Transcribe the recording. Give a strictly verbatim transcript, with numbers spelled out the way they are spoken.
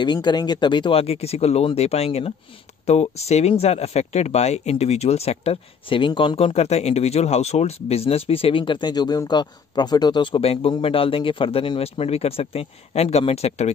Saving करेंगे तभी तो आगे किसी को लोन दे पाएंगे ना। तो savings are affected by individual sector. Saving कौन कौन करता है? Individual house holds, business भी सेविंग करते हैं, जो भी उनका प्रॉफिट होता है उसको बैंक बुक में डाल देंगे, फर्दर इन्वेस्टमेंट भी कर सकते हैं, and government sector भी।